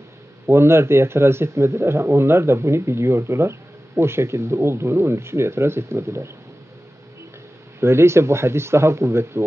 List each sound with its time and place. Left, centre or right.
0.5 s speech: right
7.8 s speech: right